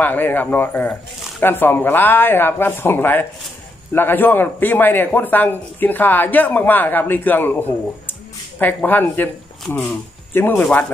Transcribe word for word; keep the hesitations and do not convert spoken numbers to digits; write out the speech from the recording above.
ากๆเลยนะครับเนาะเอองานซ่อมก็หลายครับงานซ่อมหลาย แล้วก็ช่วงปีใหม่เนี่ยคนสั่งสินค้าเยอะมากๆครับเลยเครื่องโอ้โห แพ็คบ่ทันจะอืมจะมือไปวัด